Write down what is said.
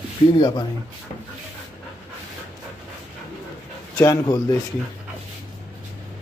P लिया पानी। चैन खोल दे इसकी।